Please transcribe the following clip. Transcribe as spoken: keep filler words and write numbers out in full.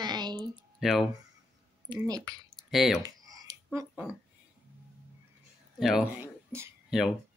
Nej. Jo. Nej. Hej jo. Mm-mm. Jo. Jo.